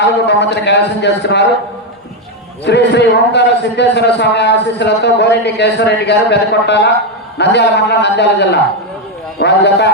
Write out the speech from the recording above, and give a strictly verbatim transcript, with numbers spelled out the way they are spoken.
నాలుగు బహుమతిని కైవసం చేస్తున్నారు. శ్రీ శ్రీ ఓంకార సిద్ధేశ్వర స్వామి ఆశీస్సులతో బోరెడ్డి కేశవరెడ్డి గారు, పెదకొట్టాల, నంద్యాల మండలం, నంద్యాల జిల్లా. వారి జత.